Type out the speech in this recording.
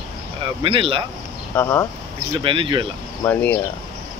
Manila. This is Venezuela. Manila.